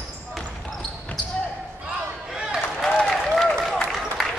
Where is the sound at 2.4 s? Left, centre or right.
Centre.